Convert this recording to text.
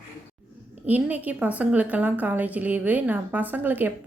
இன்றைக்கி பசங்களுக்கெல்லாம் college leave. நான் பசங்களுக்கு எப்போ